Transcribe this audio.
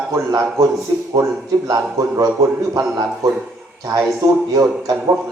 คนล้านคน10คน10ล้านคน100คนหรือพันล้านคนใช้สูตรเดียวกันหมด